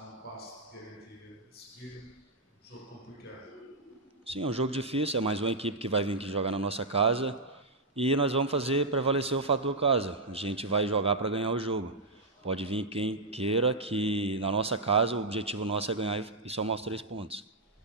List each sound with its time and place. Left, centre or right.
4.3 s a man's voice: centre